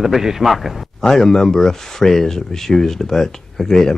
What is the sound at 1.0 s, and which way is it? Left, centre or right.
Speech, centre.